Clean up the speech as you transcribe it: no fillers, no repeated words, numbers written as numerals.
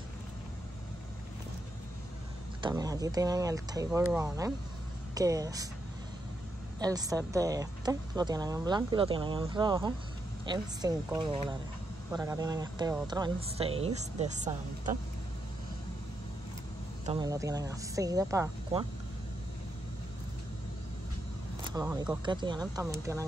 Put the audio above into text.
También aquí tienen el table runner, que es el set de este. Lo tienen en blanco y lo tienen en rojo en $5. Por acá tienen este otro en 6 de Santa. También lo tienen así de Pascua. Son los únicos que tienen. También tienen